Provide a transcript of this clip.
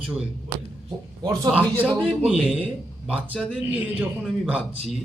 পর্ষদ নিজে তদন্ত করবে। বাচ্চাদের নিয়ে যখন আমি ভাবছি।